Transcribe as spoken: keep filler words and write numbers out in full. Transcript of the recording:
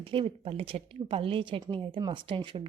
Idli with పల్లి చట్నీ. పల్లీ చట్నీ అయితే must and should.